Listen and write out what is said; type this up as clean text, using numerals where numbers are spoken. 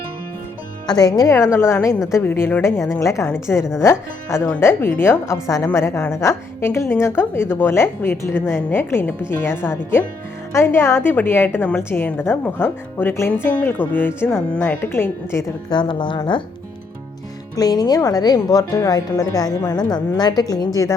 അതെങ്ങനെയാണെന്നുള്ളതാണ് ഇന്നത്തെ വീഡിയോയിലൂടെ ഞാൻ നിങ്ങളെ കാണിച്ചു തരുന്നത്. അതുകൊണ്ട് വീഡിയോ അവസാനം വരെ കാണുക. എങ്കിൽ നിങ്ങൾക്കും ഇതുപോലെ വീട്ടിലിരുന്ന് തന്നെ ക്ലീനപ്പ് ചെയ്യാൻ സാധിക്കും. അതിന്റെ ആദ്യപടിയായിട്ട് നമ്മൾ ചെയ്യേണ്ടത് മുഖം ഒരു ക്ലെൻസിങ് മിൽക്ക് ഉപയോഗിച്ച് നന്നായിട്ട് ക്ലീൻ ചെയ്തെടുക്കുക എന്നുള്ളതാണ്. ക്ലീനിങ് വളരെ ഇമ്പോർട്ടന്റ് ആയിട്ടുള്ളൊരു കാര്യമാണ്. നന്നായിട്ട് ക്ലീൻ ചെയ്താൽ